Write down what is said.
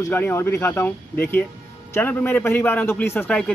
कुछ गाड़ियाँ और भी दिखाता हूँ। देखिए चैनल पर मेरे पहली बार हैं तो प्लीज़ सब्सक्राइब करिए।